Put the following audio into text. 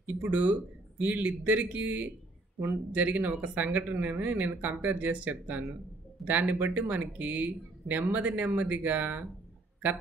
ఇప్పుడు వీళ్ళిద్దరికీ జరిగిన ఒక సంఘటనని నేను కంపేర్ చేసి చెప్తాను. దాన్ని బట్టి మనకి నెమ్మది నెమ్మదిగా.